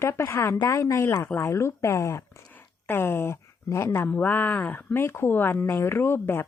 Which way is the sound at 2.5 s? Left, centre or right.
Left.